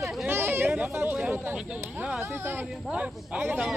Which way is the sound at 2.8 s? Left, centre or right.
Centre.